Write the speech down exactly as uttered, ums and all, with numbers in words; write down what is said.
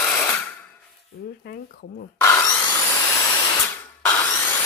Ừ, sáng khủng không?